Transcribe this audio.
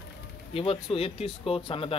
ఇవ్వచ్చు, ఏది తీసుకోవచ్చు అన్నదాన్ని.